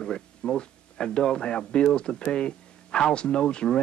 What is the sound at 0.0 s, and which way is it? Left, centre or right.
Speech, centre.